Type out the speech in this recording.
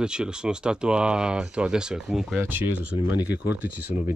Cielo, sono stato a... Adesso è comunque acceso, sono in maniche corte, ci sono.